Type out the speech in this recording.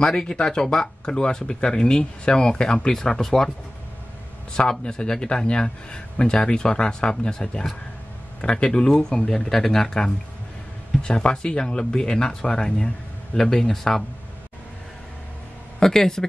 Mari kita coba kedua speaker ini. Saya mau pakai ampli 100 watt. Subnya saja, kita hanya mencari suara subnya saja. Rakit dulu, kemudian kita dengarkan. Siapa sih yang lebih enak suaranya, lebih ngesub. Oke,